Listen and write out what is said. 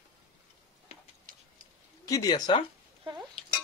কি দি আছা?